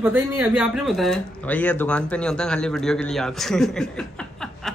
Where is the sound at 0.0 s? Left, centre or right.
Centre.